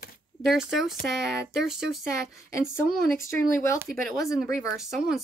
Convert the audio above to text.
They're so sad. They're so sad. And someone extremely wealthy, but it was in the reverse. Someone's